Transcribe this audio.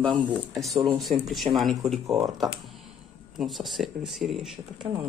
Bambù, è solo un semplice manico di corda. Non so se si riesce, perché non